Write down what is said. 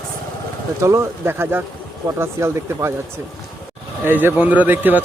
তো চলো দেখা যাক কটা শিয়াল দেখতে পাওয়া যাচ্ছে। এই যে বন্ধুরা দেখতে পাচ্ছ।